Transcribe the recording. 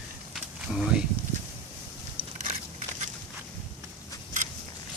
Oi.